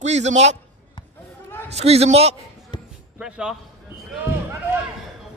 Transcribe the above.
Squeeze him up. Squeeze him up. Pressure.